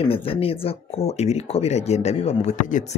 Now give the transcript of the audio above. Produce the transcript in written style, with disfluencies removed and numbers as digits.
Bemeza neza ko ibiriko biragenda biba mu butegetsi.